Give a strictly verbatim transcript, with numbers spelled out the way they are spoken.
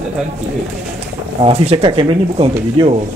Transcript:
Tak cantik ke? Uh, Afif cakap kamera ni bukan untuk video.